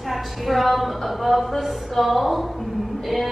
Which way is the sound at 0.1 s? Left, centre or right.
Centre.